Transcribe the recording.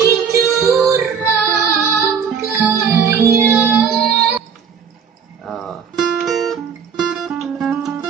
Curang kaya.